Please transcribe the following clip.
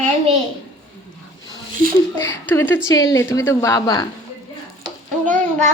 তুমি তো ছেলে, তুমি তো বাবা।